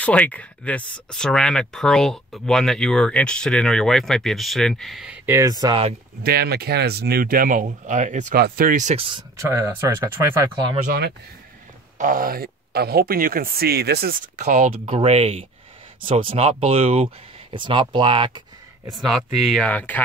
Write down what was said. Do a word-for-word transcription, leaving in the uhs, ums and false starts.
Like this ceramic pearl one that you were interested in, or your wife might be interested in, is uh, Dan McKenna's new demo. Uh, it's got thirty-six, uh, sorry, it's got twenty-five kilometers on it. Uh, I'm hoping you can see, this is called gray. So it's not blue, it's not black, it's not the uh,